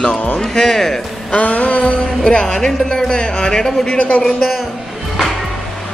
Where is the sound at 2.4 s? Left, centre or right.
Centre.